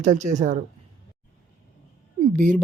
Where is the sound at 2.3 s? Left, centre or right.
Right.